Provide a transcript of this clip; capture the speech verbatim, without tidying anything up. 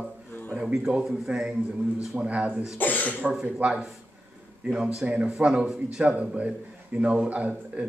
Or that we go through things and we just want to have this picture perfect life, you know what I'm saying, in front of each other. But, you know, I,